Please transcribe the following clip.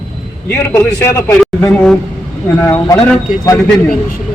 ഈ ഒരു പ്രതിഷേധ പിന്നെ വളരെ വലുത് തന്നെയാണ്.